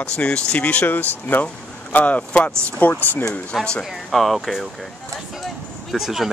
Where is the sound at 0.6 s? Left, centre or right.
Left.